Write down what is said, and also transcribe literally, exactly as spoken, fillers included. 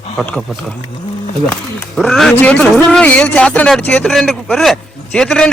పట్టుకో పట్టుకో. ఉర్రే, చేతులు ఉర్రే, ఏం చేస్తున్నాడు? చేతులు రెండు, ఉర్రే, చేతులు రెండు.